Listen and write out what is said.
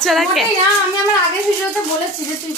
মোটেই না, আমি আমার আগের ভিডিওতে বলেছি যে তুই।